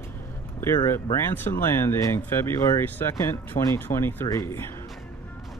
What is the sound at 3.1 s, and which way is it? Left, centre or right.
Speech, left.